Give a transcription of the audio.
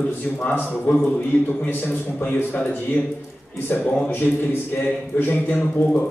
Produzir o máximo, eu vou evoluir, estou conhecendo os companheiros cada dia, isso é bom, do jeito que eles querem. Eu já entendo um pouco.